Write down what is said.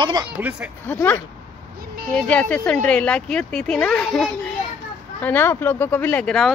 Police है। फातिमा, ये जैसे सिंड्रेला की होती थी ना, है ना, आप लोगों को भी लग रहा।